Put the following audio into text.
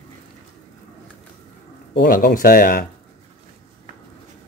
Uống lần có một C à.